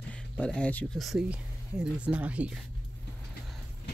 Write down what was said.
But as you can see, it is not here.